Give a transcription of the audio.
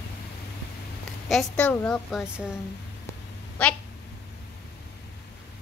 That's the rope person. What?